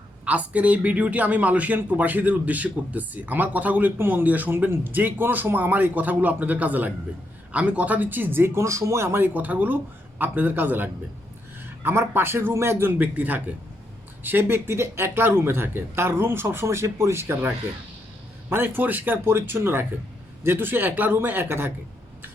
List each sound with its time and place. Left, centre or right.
0.3 s a man's voice: centre; by 9.0 s right
9.1 s a man's voice: right
18.4 s speech: right